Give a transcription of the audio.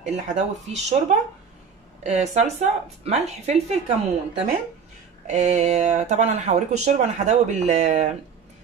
اللي هدوب فيه الشوربة، صلصه، ملح، فلفل، كمون. تمام. طبعا أنا هوريكم الشوربة. أنا هدوب.